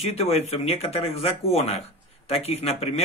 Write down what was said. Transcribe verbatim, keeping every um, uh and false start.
Учитываются в некоторых законах, таких, например,